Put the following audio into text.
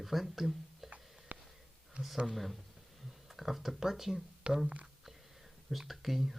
Івенти, а саме Afterparty та ось такий.